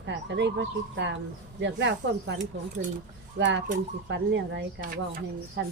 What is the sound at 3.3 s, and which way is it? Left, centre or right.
Speech, right.